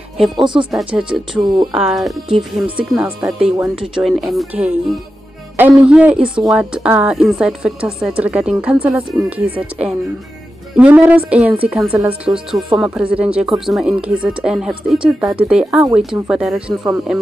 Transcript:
have also started to give him signals that they want to join MK. And here is what Inside Factor said regarding councillors in KZN. Numerous ANC councillors close to former President Jacob Zuma in KZN have stated that they are waiting for direction from